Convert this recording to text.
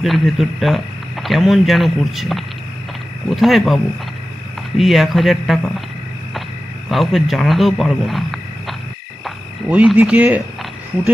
বুকের ভেতরটা কেমন যেন করছে। কোথায় পাবো এই 1000 টাকা? কাউকে জানাতেও পারবো না। ওই দিকে ফুটে।